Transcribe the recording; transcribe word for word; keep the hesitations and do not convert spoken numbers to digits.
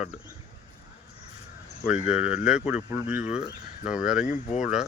இப்போ இது லேக்குடைய full view. நாங்கள் வேறு எங்கேயும் போகல.